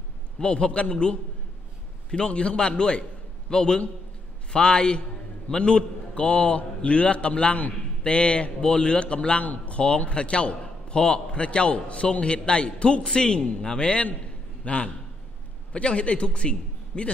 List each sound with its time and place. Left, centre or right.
0.4 s a man's voice: left
9.4 s a man's voice: left